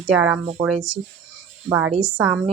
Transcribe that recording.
আরম্ভ করেছি। বাড়ির সামনে।